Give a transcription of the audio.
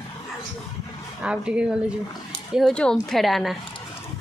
ଆଉ ଟିକେ ଗଲେ ଯିବୁ। ଇଏ ହେଉଛି ଓମ୍ଫେଡ଼ ଆନା।